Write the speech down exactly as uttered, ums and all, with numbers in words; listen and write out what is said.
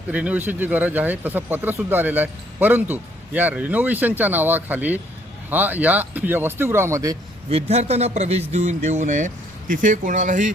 रिनोव्हेशनची गरज आहे, तसं पत्रसुद्धा आलेलं आहे. परंतु या रिनोव्हेशनच्या नावाखाली हा या या वसतिगृहामध्ये विद्यार्थ्यांना प्रवेश देऊन देऊ नये, तिथे कोणालाही.